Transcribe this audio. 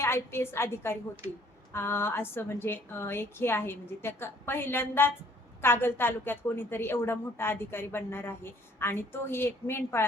IPS अधिकारी होतील असं म्हणजे एक हे आहे. म्हणजे त्या पहिल्यांदाच कागल तालुक्यात कोणीतरी एवढा मोठा अधिकारी बनणार आहे आणि तोही एक मेंढपाळ.